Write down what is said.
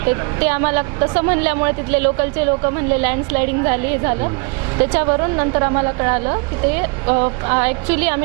ते आम्हाला तसं म्हणल्यामुळे तिथले लोकलचे लोक म्हणले लँडस्लायडिंग झाली, हे झालं. त्याच्यावरून नंतर आम्हाला कळालं की ते ॲक्च्युली आम्ही.